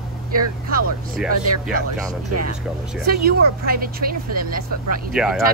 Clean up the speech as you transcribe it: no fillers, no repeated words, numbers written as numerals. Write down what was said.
Your colors. Yes. Or their colors. Yeah, John and Trudy's colors, yes. So you were a private trainer for them. That's what brought you to Kentucky.